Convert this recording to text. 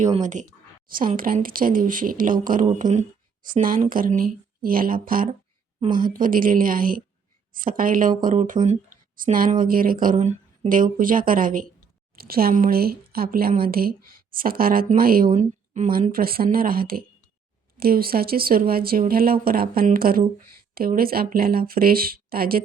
व्हिडिओमध्ये. संक्रांतीच्या दिवशी लवकर उठून स्नान करणे याला फार महत्त्व दिलेले आहे. सकाळी लवकर उठून स्नान वगैरे करून देवपूजा करावी, ज्यामुळे आपल्यामध्ये सकारात्मक येऊन मन प्रसन्न राहते. दिवसाची सुरुवात जेवढ्या लवकर आपण करू तेवढेच आपल्याला फ्रेश, ताजे.